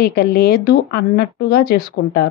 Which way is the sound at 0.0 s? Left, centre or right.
Left.